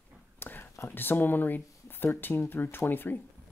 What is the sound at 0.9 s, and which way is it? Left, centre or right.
Speech, left.